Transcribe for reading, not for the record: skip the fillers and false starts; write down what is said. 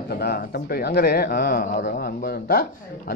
ಅಂತಂದ್ಬಿಟ್ಟು ಹಂಗಾರೆ ಅವರು ಅನ್ಬೋದಂತ.